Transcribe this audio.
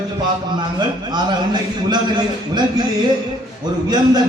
பார்க்கிறோம் நாங்கள். ஆனால் இன்னைக்கு உலகிலேயே ஒரு உயர்ந்த